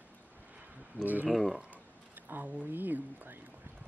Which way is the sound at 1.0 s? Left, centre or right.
Right.